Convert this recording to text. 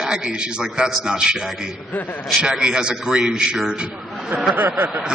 Shaggy. She's like, that's not Shaggy. Shaggy has a green shirt. And